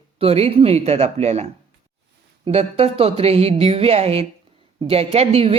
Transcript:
त्वरित मिळतात आपल्याला. दत्तस्तोत्रे ही दिव्य आहेत. ज्याच्या दिव्य.